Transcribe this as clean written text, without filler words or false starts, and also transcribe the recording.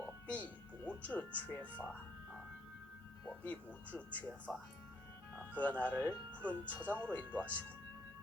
必不致缺乏. 我必不致缺乏. 그가 나를 푸른 초장으로 인도하시고.